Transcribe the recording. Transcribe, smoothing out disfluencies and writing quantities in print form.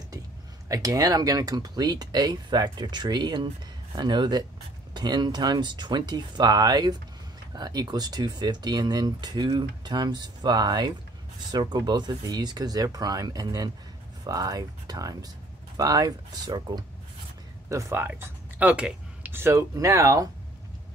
Again, I'm going to complete a factor tree, and I know that 10 times 25 equals 250, and then 2 times 5, circle both of these because they're prime, and then 5 times 5, circle the fives. Okay, so now